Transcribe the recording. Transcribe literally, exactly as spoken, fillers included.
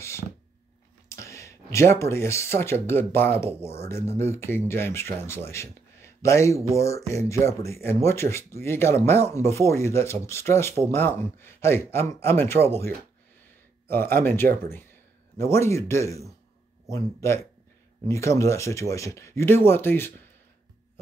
Jeopardy is such a good Bible word in the New King James translation. They were in jeopardy. And what you're, you got a mountain before you that's a stressful mountain. Hey, I'm, I'm in trouble here. Uh, I'm in jeopardy. Now, what do you do when that, when you come to that situation? You do what these